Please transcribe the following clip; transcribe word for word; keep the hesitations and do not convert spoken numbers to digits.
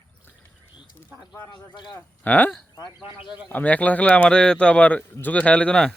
হ্যাঁ, আমি একলা থাকলে আমারে তো আবার ঝুঁকে খাইয়া লিত না।